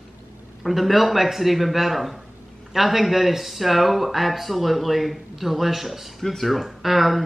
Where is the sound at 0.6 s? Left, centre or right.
Centre.